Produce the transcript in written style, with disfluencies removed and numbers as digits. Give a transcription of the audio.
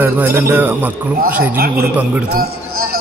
അതിലെന്റെ മക്കളും ഷെജിയും കൂടി പങ്കെടുത്തു.